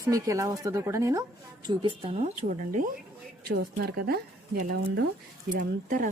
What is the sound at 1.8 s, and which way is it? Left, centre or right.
Speech, right.